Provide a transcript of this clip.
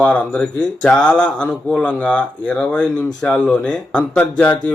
వారందరికీ చాలా అనుకూలంగా 20 నిమిషాల్లోనే అంతర్జాతీయ.